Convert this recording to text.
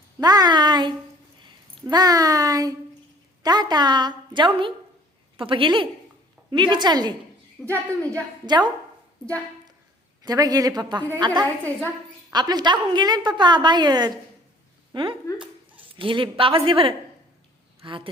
Bye bye, Tata. जाऊ मी? पप्पा गेले, मी बी चालले. जा तुम्ही, जा. जाऊ? जा. ते बाय गेले पप्पा. तिला इथे आता राहायचंय, जा. आपल्याला टाकून गेले ना पप्पा बाहेर. हं? गेले. आवाज दे बरं. हा.